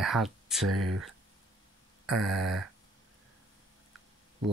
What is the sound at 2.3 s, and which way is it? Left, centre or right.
Speech, centre.